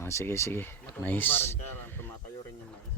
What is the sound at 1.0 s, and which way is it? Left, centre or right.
A man's voice, left.